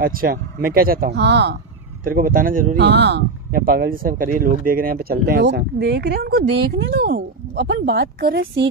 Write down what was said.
अच्छा, मैं क्या चाहता हूँ? हाँ। तेरे को बताना जरूरी है? हाँ। या पागल जैसा करिए, लोग देख रहे हैं, यहाँ पे चलते हैं। ऐसा। लोग देख रहे हैं, उनको देखने दो, अपन बात कर रहे हैं।